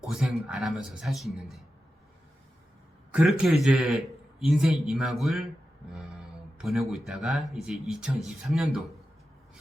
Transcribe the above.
고생 안 하면서 살 수 있는데. 그렇게 이제 인생 이막을 보내고 있다가 이제 2023년도.